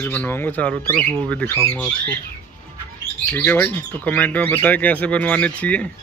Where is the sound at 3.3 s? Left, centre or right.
Centre.